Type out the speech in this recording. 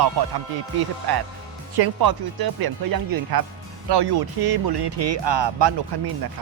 ต่อขอทำดีปี 18 Change for Future เปลี่ยนเพื่อยั่งยืนครับ เราอยู่ที่มูลนิธิบ้านนกขมิ้นนะครั